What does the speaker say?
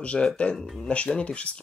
Że nasilenie tych wszystkich